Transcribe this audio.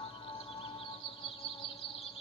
(no speech)